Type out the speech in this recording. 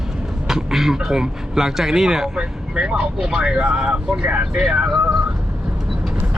ผมหลังจากนี้เนี่ย แมงเม่ากูใหม่กับคนแก่เตี้ย